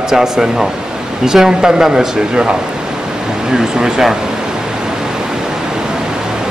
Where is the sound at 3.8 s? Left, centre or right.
Centre.